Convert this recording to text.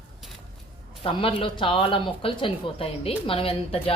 సమ్మర్లో చాలా మొక్కలు చనిపోతాయండి. మనం ఎంత